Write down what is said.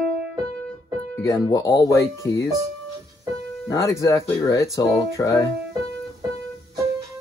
Again, all white keys. Not exactly right, so I'll try.